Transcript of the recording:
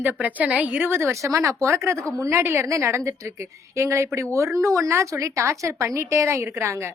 இந்த பிரச்சனை 20 வருஷமா நான் பிறக்கிறதுக்கு முன்னாடில இருந்தே நடந்துட்டு இருக்கு. எங்களை இப்படி ஒண்ணு ஒன்னா சொல்லி டார்ச்சர் பண்ணிட்டே தான் இருக்கிறாங்க.